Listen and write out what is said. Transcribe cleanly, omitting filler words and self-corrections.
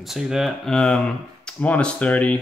See that? Minus 30.